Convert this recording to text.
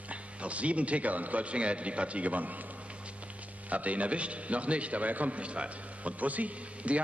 Noch 7 Ticker und Goldfinger hätte die Partie gewonnen. Habt ihr ihn erwischt? Noch nicht, aber er kommt nicht weit. Und Pussy? Die